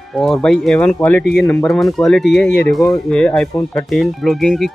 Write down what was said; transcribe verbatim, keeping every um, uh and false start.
और भाई ए one quality है, number one quality है। ये देखो ये iPhone thirteen blogging की।